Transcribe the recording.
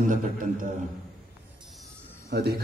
ಸಂಬಂಧಪಟ್ಟಂಥ.